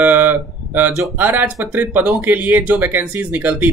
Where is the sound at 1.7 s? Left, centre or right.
Right.